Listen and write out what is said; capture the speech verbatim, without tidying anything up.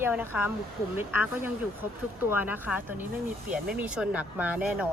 ยวนะคะหมุกปุ่มเม็ดอาร์ก็ยังอยู่ครบทุกตัวนะคะ ตัวนี้ไม่มีเปลี่ยนไม่มีชนหนักมาแน่นอน